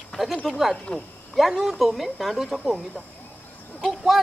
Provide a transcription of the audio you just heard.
Lakini tobwati bobe. Yaani ontome naende ocha kong'ita. Nkokwana.